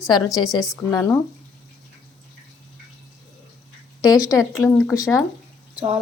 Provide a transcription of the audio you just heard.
Serve చేసేసుకున్నాను. Taste ఎట్లుంది కుషాల్? చాలా.